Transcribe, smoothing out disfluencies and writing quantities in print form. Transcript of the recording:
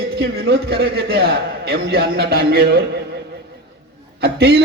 इतके विनोद करायचे त्या MJ अण्णा डांगेवर. आणि ते.